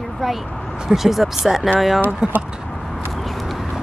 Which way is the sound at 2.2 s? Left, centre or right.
Right.